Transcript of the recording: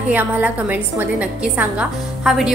हे आम्हाला कमेंट्समध्ये नक्की सांगा. हा व्हिडिओ.